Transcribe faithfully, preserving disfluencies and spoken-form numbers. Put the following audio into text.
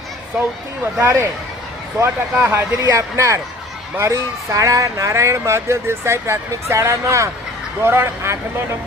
સૌથી વધારે સો ટકા હાજરી આપનાર મારી શાળા નારાયણ મહાદેવ દેસાઈ પ્રાથમિક શાળામાં ધોરણ આઠનો નંબર.